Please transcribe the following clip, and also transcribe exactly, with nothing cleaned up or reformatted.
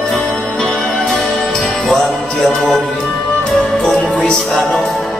Quanti amori conquistano.